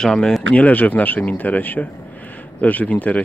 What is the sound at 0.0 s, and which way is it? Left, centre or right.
Speech, centre.